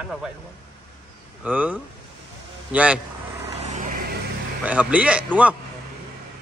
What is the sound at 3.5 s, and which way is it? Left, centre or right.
Vehicle, right.